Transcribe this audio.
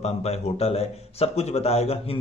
Pump है, hotel है, सब कुछ बताएगा।